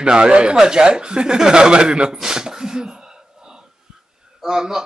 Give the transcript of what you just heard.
No, yeah. Come on, Joe. No, I've had enough. I'm not.